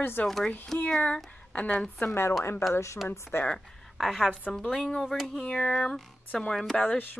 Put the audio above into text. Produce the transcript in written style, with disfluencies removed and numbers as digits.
Over here, and then some metal embellishments there. I have some bling over here, some more embellishments.